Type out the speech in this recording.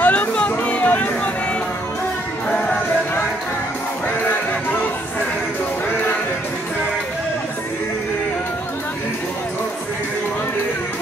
Olúfúnmi, Olúfúnmi.